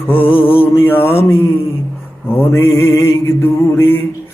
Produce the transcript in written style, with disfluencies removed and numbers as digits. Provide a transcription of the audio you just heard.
এখন আমি অনেক দূরে।